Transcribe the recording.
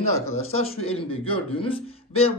Arkadaşlar şu elimde gördüğünüz ve